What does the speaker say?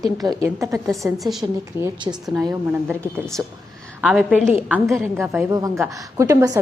ఇంట్లో ఎంత పెద్ద సెన్సేషన్ని క్రియేట్ చేస్తున్నాయో మనందరికీ తెలుసు. ఆమె పెళ్లి అంగరంగ వైభవంగా కుటుంబ.